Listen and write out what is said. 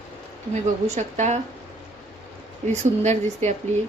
तुम्ही बघू शकता किती सुंदर दिसते आपली.